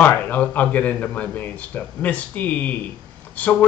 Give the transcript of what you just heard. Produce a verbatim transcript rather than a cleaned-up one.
All right, I'll, I'll get into my main stuff. Misty. So we're